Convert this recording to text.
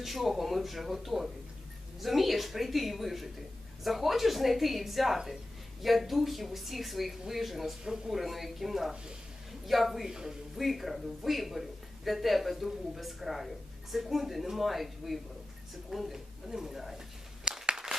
Чого ми вже готові. Зумієш прийти і вижити, захочеш знайти і взяти. Я духів усіх своїх вижену з прокуреної кімнати. Я викрою, викраду, виборю для тебе добу без краю. Секунди не мають вибору, секунди вони минають.